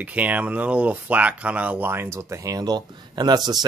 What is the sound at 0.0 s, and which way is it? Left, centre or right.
Speech, right.